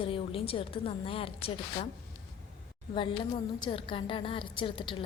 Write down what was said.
ചെറിയ ഉള്ളിയും ചേർത്ത് നന്നായി അരച്ചെടുക്കാം. വെള്ളമൊന്നും ചേർക്കാണ്ടാണ് അരച്ചെടുത്തിട്ടുള്ളത്.